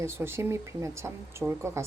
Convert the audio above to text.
소심이 피면 참 좋을 것 같습니다.